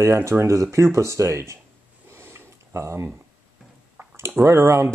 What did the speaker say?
They enter into the pupa stage. Right around